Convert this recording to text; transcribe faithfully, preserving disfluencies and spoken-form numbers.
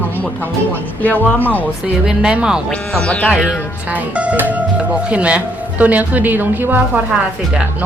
ทั้งหมดทั้งมวลเรียกว่าเหมาเซเว่นได้เหมาแต่ว่าจ่ายเองใช่แต่บอกเห็นไหมตัวเนี้ยคือดีตรงที่ว่าพอทาเสร็จอะ